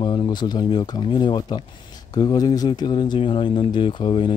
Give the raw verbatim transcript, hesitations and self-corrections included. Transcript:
많은 곳을 다니며 강연해왔다. 그 과정에서 깨달은 점이 하나 있는데 과거에는.